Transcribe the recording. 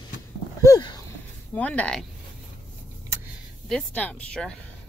Whew. One day, this dumpster